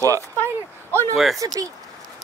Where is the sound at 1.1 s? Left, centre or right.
Centre.